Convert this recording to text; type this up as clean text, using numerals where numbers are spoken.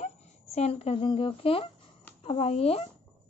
Send कर देंगे। Okay, अब आइए।